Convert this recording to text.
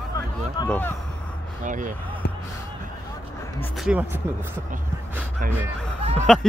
누구야? 너. 아, 예. Stream 할 생각 없어? 아, 예.